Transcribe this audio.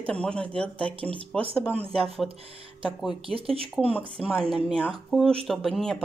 Это можно сделать таким способом, взяв вот такую кисточку, максимально мягкую, чтобы не